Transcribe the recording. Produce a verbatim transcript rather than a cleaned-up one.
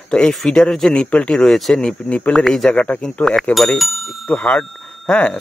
তো এই ফিডারের যে নিপেলটি রয়েছে, নিপেলের এই জায়গাটা কিন্তু একেবারে একটু হার্ড, হ্যাঁ।